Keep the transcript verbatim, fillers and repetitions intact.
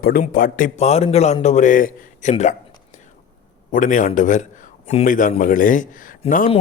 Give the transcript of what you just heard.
படும் பாட்டை பாருங்கள் ஆண்டவரே என்றாள். உடனே ஆண்டவர், உண்மைதான் மகளே, நான்.